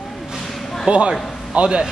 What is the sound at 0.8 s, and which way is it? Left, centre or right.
Speech, right.